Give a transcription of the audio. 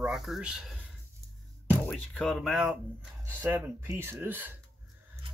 Rockers. Always cut them out in 7 pieces.